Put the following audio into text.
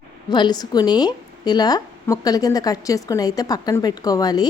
వలుసుకుని ఇలా ముక్కల కింద కట్ చేసుకుని అయితే పక్కన పెట్టుకోవాలి.